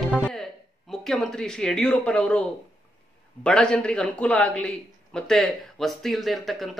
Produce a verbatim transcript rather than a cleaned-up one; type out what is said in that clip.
ಮುಖ್ಯಮಂತ್ರಿ ಶ್ರೀ ಯಡಿಯೂರಪ್ಪನವರು ಬಡ ಜನರಿಗೆ ಅನುಕೂಲ ಆಗಲಿ ಮತ್ತೆ ವಸತಿ ಇಲ್ಲದೆ ಇರತಕ್ಕಂಥ.